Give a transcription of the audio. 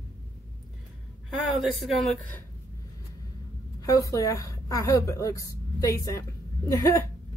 Oh, this is gonna look, hopefully, I hope it looks decent.